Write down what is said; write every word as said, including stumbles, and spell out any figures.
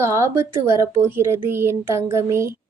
ஆபத்து வரப்போகிறது என் தங்கமே.